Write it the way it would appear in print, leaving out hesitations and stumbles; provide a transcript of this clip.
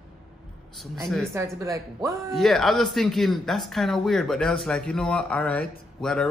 So and you start to be like, what? Yeah, I was just thinking that's kind of weird. But then I was like, you know what? All right, we had a